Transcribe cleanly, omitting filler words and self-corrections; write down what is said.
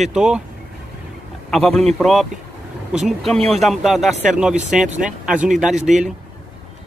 Injetor, a válvula Prop, os caminhões da série 900, né? As unidades dele.